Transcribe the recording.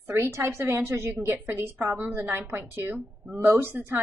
Three types of answers you can get for these problems in 9.2. Most of the time,